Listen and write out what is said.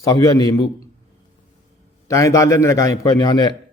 ဆောင်ရွက်နေမှုတိုင်းရင်းသားလက်နက်ကိုင်အဖွဲ့များနဲ့။